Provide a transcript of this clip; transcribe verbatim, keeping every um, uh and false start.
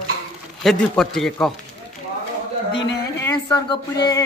ହେ ଦୁଇ ପଦ ଟିକେ କହ। ଦିନେ ସ୍ୱର୍ଗପୁରେ।